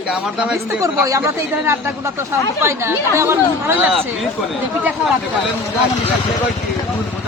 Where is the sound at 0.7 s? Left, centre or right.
Right.